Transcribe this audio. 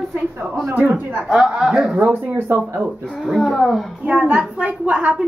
Sink though. Oh no, Dude, don't do that. You're grossing yourself out. Just drink it. Yeah, that's like what happened.